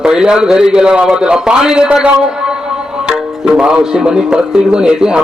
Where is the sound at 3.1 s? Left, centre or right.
Centre.